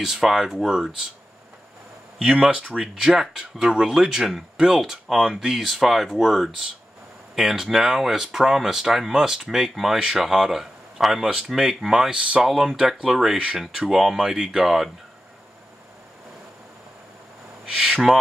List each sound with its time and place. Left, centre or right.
0.0 s speech: centre
2.2 s speech: centre
17.6 s speech: centre